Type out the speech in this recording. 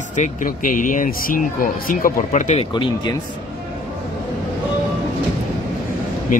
Creo que irían 5 por parte de Corinthians.